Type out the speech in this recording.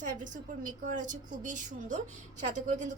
Fabrics উপর make করা আছে, খুবই সুন্দর। সাথে করে কিন্তু।